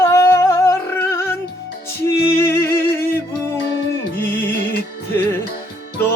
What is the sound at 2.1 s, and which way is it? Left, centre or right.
Music, left.